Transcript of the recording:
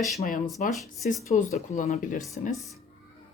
Yaş mayamız var. Siz toz da kullanabilirsiniz.